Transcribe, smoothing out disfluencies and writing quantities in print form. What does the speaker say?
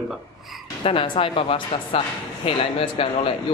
Tänään Saipa vastassa. Heillä ei myöskään ole.